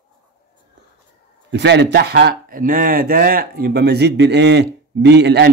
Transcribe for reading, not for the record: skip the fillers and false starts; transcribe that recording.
الفعل بتاعها نادى، يبقى مزيد بالايه؟ بالألف.